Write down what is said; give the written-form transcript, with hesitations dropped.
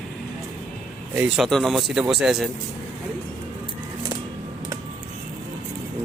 এই 17 নম্বর সিটে বসে আছেন।